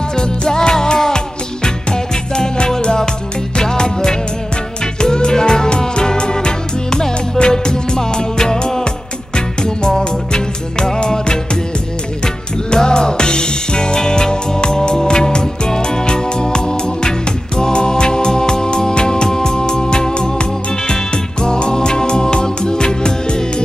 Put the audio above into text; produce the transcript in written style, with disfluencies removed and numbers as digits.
To touch, extend our love to each other. Now, remember tomorrow, tomorrow is another day. Love is gone, gone, gone, gone to the